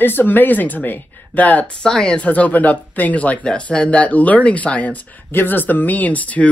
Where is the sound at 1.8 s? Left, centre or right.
Centre.